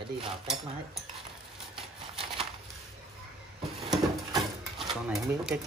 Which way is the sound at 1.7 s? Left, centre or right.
Centre.